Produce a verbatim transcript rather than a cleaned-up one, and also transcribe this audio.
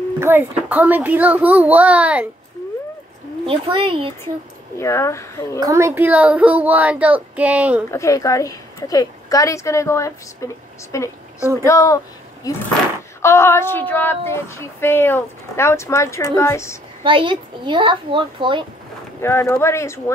Guys, comment below who won. You put it YouTube. Yeah. Yeah. Comment below who won the game. Okay, Gotti. Okay, Gotti's gonna go and spin it. Spin it. Spin it. No, you. Oh, she dropped it. She failed. Now it's my turn, guys. But you you have one point. Yeah, nobody's won.